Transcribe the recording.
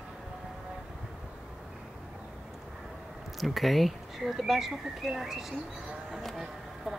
Oké. Zullen we de baas nog een keer laten zien? Kom maar.